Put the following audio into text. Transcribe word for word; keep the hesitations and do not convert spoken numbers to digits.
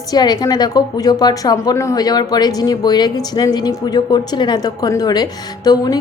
আর এখানে দেখো পুজো পাঠ সম্পন্ন হয়ে যাওয়ার পরে যিনি বৈরাগী ছিলেন, যিনি পুজো করছিলেন এতক্ষণ ধরে, তো উনি।